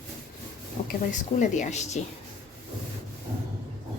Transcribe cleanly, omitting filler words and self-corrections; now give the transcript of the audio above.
ওকে আবার স্কুলে দিয়ে আসছি।